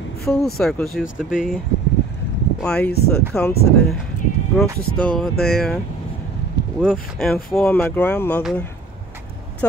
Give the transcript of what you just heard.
Food Circles used to be. Where I used to come to the grocery store there with and for my grandmother to